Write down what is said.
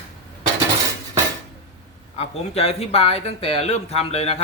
ผมจะอธิบายตั้งแต่เริ่มทำเลยนะครั